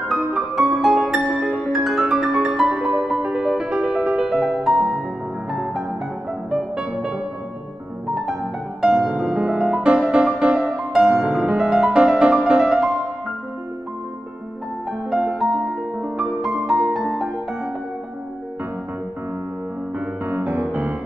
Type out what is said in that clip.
(no speech)